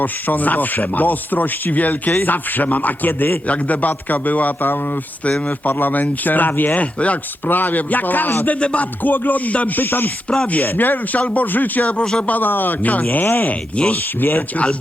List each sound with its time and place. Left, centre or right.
0.0 s speech: left
3.4 s speech: left
6.7 s speech: left
7.4 s speech: left
8.5 s speech: left
9.0 s speech: left
9.5 s speech: left
9.7 s speech: left
11.9 s speech: centre
12.2 s speech: left
12.5 s speech: left
13.5 s speech: left
13.9 s speech: left
14.5 s speech: left